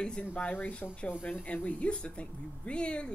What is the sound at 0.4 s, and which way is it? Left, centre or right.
Speech, left.